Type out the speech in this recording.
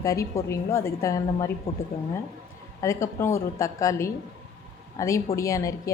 கறி போடுறீங்களோ அதுக்கு தகுந்த மாதிரி போட்டுக்கோங்க. அதுக்கப்புறம் ஒரு தக்காளி, அதையும் பொடியாக நறுக்கி.